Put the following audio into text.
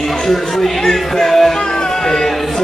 Teachers leave them.